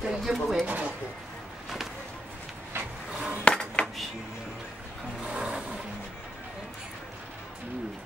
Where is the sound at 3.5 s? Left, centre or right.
Left.